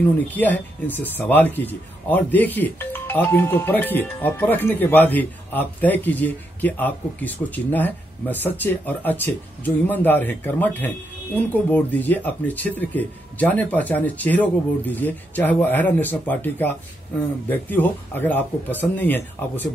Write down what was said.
इन्होंने किया है, इनसे सवाल कीजिए और देखिए, आप इनको परखिए और परखने के बाद ही आप तय कीजिए कि आपको किसको चुनना है। मैं सच्चे और अच्छे जो ईमानदार हैं, कर्मठ हैं, उनको वोट दीजिए। अपने क्षेत्र के जाने पहचाने चेहरों को वोट दीजिए, चाहे वो अहरा नेशनल पार्टी का व्यक्ति हो, अगर आपको पसंद नहीं है आप उसे।